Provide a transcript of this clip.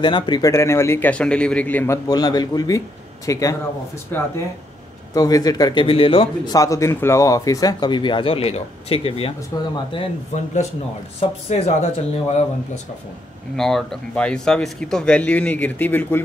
देना, प्रीपेड रहने वाली, cash on delivery के लिए मत बोलना बिल्कुल भी, ठीक है। अगर आप ऑफिस पे आते हैं तो विजिट करके भी ले लो, सातों दिन खुला हुआ ऑफिस है, कभी भी आ जाओ ले जाओ, ठीक है भैया। उसके बाद हम आते हैं one plus Nord, सबसे ज़्यादा चलने वाला वन प्लस का फ़ोन। नॉर्ड भाई साहब, इसकी तो वैल्यू नहीं गिरती बिल्कुल।